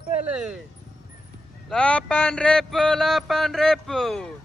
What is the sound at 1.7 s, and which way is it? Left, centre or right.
Mantra, centre.